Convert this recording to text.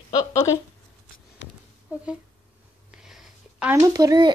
Oh, okay. Okay. I'm gonna put her.